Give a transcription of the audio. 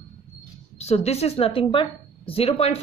So this is nothing but 0.5.